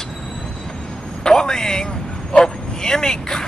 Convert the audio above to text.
Bullying of any